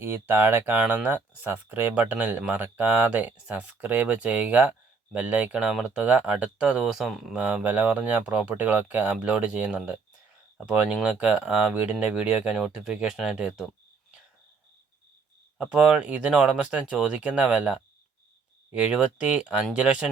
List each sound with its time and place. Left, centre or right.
0.0 s speech: right; by 7.3 s centre
7.3 s speech: centre
15.5 s speech: centre